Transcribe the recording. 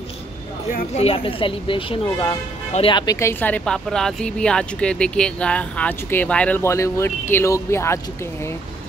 तो यहाँ पे सेलिब्रेशन होगा और यहाँ पे कई सारे पापराजी भी आ चुके हैं। देखिए आ चुके हैं, वायरल बॉलीवुड के लोग भी आ चुके हैं।